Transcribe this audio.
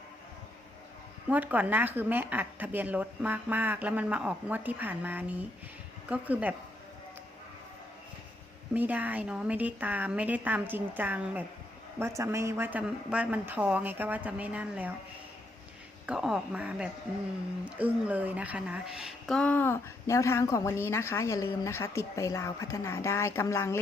งวดก่อนหน้าคือแม่อัดทะเบียนรถมากๆ แล้วมันมาออกงวดที่ผ่านมานี้ ก็คือแบบ ไม่ได้เนาะไม่ได้ตามจริงจังแบบว่าจะไม่ว่าจะว่ามันท้อไงก็ว่าจะไม่นั่นแล้ว ก็ออกมาแบบอึ้งเลยนะคะนะ ก็แนวทางของวันนี้นะคะ อย่าลืมนะคะ ติดไปลาวพัฒนาได้กำลัง